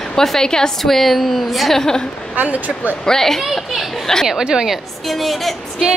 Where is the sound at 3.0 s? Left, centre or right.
Centre.